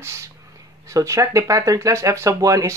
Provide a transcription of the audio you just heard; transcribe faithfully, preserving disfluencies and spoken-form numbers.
So check the pattern, class. F sub one is